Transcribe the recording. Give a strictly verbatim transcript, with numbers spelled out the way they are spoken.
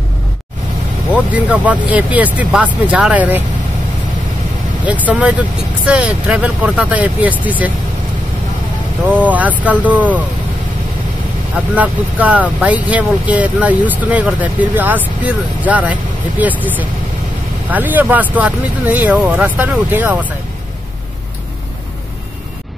बहुत दिन का बाद A P S T bus में जा रहे रे। एक समय तो ठीक से ट्रेवल करता था A P S T से, तो आजकल तो अपना खुद का बाइक है बोल के इतना यूज तो नहीं करते, फिर भी आज फिर जा रहा है A P S T से। खाली ये बस तो आदमी तो नहीं है, वो रास्ता में उठेगा वो शायद।